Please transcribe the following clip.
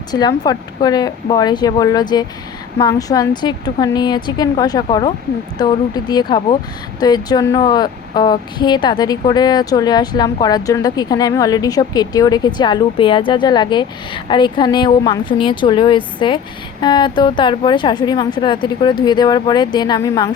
ছিলাম, ফট করে বর এসে বলল যে মাংস আনছি, একটুখানি চিকেন কষা করো, তো রুটি দিয়ে খাবো। তো এর জন্য খেয়ে তাড়াতাড়ি করে চলে আসলাম করার জন্য। দেখো এখানে আমি অলরেডি সব কেটেও রেখেছি, আলু পেঁয়াজ যা যা লাগে। আর এখানে ও মাংস নিয়ে চলেও এসছে। তো তারপরে শাশুড়ি মাংসটা তাড়াতাড়ি করে ধুয়ে দেওয়ার পরে দেন আমি মাংস।